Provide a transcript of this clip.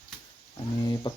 आणि.